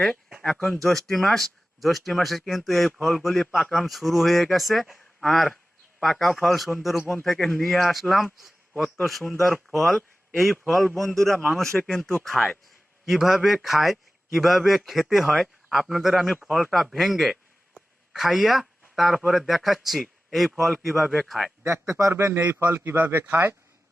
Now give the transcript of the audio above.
এখন জ্যৈষ্ঠ মাস, জ্যৈষ্ঠ মাসে কিন্তু এই ফলগুলি পাকান শুরু হয়ে গেছে। আর পাকা ফল সুন্দরবন থেকে নিয়ে আসলাম। কত সুন্দর ফল! এই ফল বন্ধুরা মানুষে কিন্তু খায়। কিভাবে খায়, কিভাবে খেতে হয়, আপনাদের আমি ফলটা ভেঙে খাইয়া তারপরে দেখাচ্ছি এই ফল কিভাবে খায়। দেখতে পারবেন এই ফল কিভাবে খায়।